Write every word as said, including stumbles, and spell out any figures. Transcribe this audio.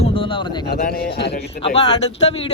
കൊണ്ടുവന്നാ പറഞ്ഞേക്കുന്നത്. അതാണ് ആരോഗ്യത്തിന്റെ. അപ്പൊ അടുത്ത വീഡിയോ.